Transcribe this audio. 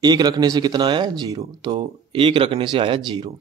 एक रखने से कितना आया है 0, तो एक रखने से आया 0।